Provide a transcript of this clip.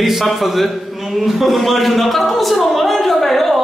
Nem sabe fazer. Não, não manjo não. Cara, como você não manja, velho?